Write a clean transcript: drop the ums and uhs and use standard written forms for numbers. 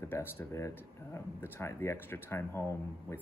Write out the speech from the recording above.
The best of it. The extra time home with.